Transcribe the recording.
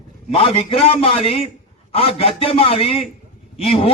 మా విగ్రహం మాది, ఆ గద్దె మాది, ఈ.